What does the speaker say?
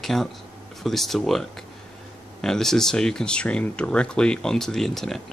Account for this to work. Now this is so you can stream directly onto the internet.